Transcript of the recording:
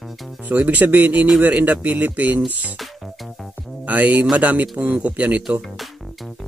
So ibig sabihin, anywhere in the Philippines ay madami pong kopya nito.